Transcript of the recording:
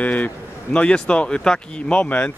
No jest to taki moment,